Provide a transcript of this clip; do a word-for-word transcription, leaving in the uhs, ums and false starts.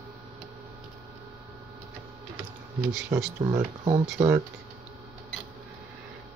This has to make contact.